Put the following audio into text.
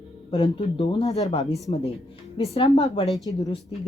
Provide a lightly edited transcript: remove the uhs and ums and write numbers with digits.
परंतु 2022मध्ये विश्रामबाग वाड्याची दुरुस्ती.